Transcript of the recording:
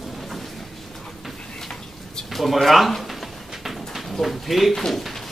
Vom Rand vom PQ.